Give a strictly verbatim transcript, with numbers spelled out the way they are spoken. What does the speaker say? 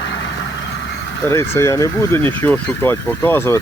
Риться я не буду нічого шукати, показувати.